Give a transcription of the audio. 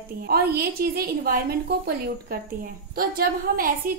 हैं और ये चीजें इन्वायरमेंट को पोल्यूट करती हैं। तो जब हम ऐसी